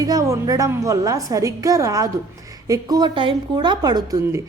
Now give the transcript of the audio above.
ఉండడం వల్ల సరిగ్గా రాదు, ఎక్కువ టైం కూడా పడుతుంది.